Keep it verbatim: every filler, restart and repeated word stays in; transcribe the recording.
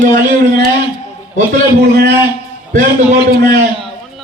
வழி விடுங்க, ஒத்துழைப்பு கொடுங்க, பேருந்து போட்டுங்க.